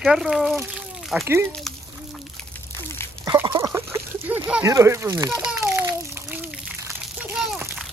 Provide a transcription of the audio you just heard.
Carro. Aquí. Get away from me.